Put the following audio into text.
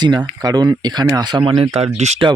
না, কারণ এখানে আসা মানে তার ডিস্টার্ব।